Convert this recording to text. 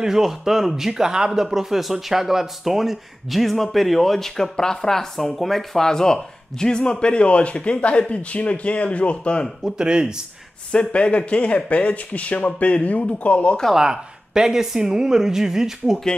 Jortano, dica rápida, professor Thiago Gladstone, dízima periódica para fração. Como é que faz, ó? Dízima periódica, quem está repetindo aqui, hein, L. Jortano? O 3. Você pega quem repete, que chama período, coloca lá. Pega esse número e divide por quem?